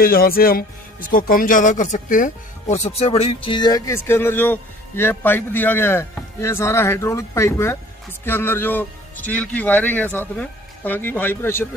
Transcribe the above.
यहाँ से हम इसको कम ज़्यादा कर सकते हैं। और सबसे बड़ी चीज़ है कि इसके अंदर जो ये पाइप दिया गया है ये सारा हाइड्रोलिक पाइप है। इसके अंदर जो स्टील की वायरिंग है साथ में, ताकि हाई प्रेशर पे।